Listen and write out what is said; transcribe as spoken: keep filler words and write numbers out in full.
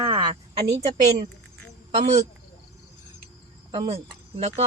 อันนี้จะเป็น ปลาหมึก ปลาหมึกแล้วก็